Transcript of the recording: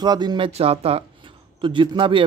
दूसरा दिन मैं चाहता तो जितना भी।